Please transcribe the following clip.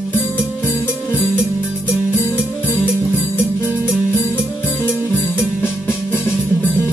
(no speech)